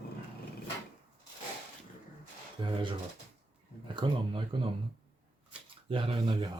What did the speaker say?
Ти граєш гор. Економно, економно. Я граю навігатор.